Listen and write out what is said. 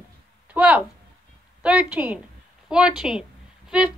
12, 13, 14, 15.